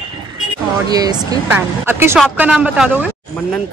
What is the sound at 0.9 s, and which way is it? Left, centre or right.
Speech, centre.